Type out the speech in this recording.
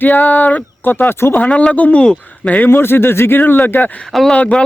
টিয়ার কথা সুবহানাল্লাহ কমু না এই মসজিদে জিকিরের লাগে আল্লাহ আকবার।